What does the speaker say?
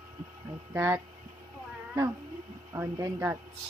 Like that. No. And then dots.